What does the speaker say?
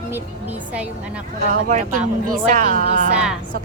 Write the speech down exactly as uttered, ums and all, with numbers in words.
Permit visa yung anak ko na Ah, working magtrabaho. visa. Working visa. So,